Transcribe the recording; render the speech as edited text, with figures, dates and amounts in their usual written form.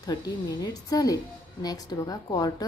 30 minutes झाले. Next बघा, quarter.